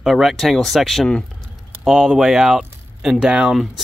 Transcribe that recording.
a rectangle section all the way out and down.